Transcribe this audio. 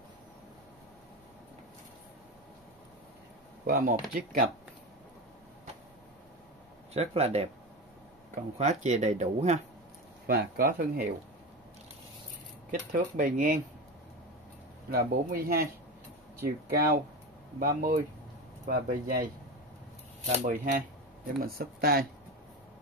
Qua một chiếc cặp rất là đẹp, còn khóa chìa đầy đủ ha, và có thương hiệu. Kích thước bề ngang là 42, chiều cao 30 và bề dày là 12. Để mình xách tay.